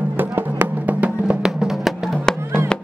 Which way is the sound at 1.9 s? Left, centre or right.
Centre.